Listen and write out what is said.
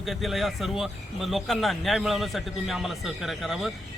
तालुक्यातील या सर्व लोकांना न्याय मिळवण्यासाठी तुम्ही आम्हाला सहकार्य करावं.